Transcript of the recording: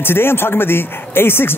Today I'm talking about the ASICS